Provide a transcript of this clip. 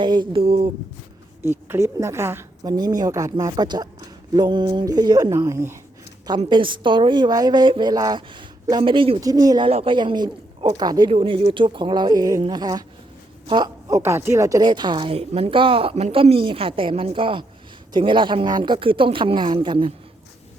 ดู อีกคลิปนะคะ วันนี้มีโอกาสมาก็จะ ลงเยอะๆหน่อย ทำเป็น story ไว้เวลาเราไม่ได้อยู่ที่นี่แล้วเราก็ยังมีโอกาสได้ดูใน YouTube ของเราเองนะคะ เพราะโอกาสที่เราจะได้ถ่ายมันก็มีค่ะ แต่มันก็ ถึงเวลาทำงานก็คือต้องทำงานกันนะ